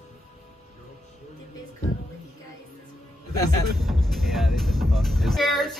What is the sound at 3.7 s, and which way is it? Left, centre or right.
Speech, centre.